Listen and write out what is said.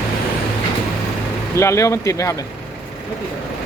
เวลาเลี้ยวมันติดไหมครับเนี่ย ไม่ติด